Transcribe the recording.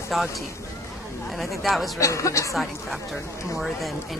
Dog team. And I think that was really the deciding factor more than any.